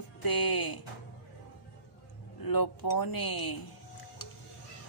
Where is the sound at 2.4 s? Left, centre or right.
Left.